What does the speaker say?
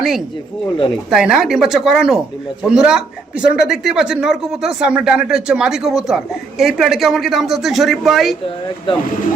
Running? জি, full running. তাই না? ডিম বাচ্চা করানো। বন্ধুরা, পিছনটা দেখতেই পাচ্ছেন নর কবুতর, সামনে ডানেটা হচ্ছে মাদি কবুতর। এই পেয়ারটা কেমন কি দাম চাচ্ছেন শরীফ ভাই? এটা একদম।